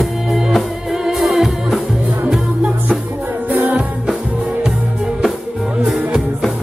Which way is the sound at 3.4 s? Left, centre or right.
Right.